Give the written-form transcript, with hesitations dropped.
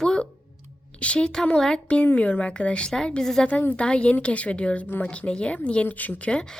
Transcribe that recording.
Bu şeyi tam olarak bilmiyorum arkadaşlar. Biz de zaten daha yeni keşfediyoruz bu makineyi. Yeni çünkü.